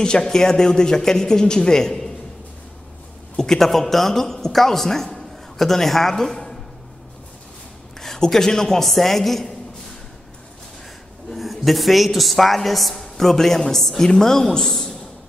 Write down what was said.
A queda, eu desde a queda, o que a gente vê? O que está faltando? O caos, né? O que está dando errado. O que a gente não consegue? Defeitos, falhas, problemas. Irmãos,